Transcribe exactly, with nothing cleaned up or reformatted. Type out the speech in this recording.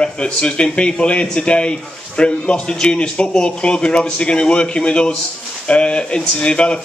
Efforts. So there's been people here today from Moston Juniors Football Club who are obviously going to be working with us uh, into developing.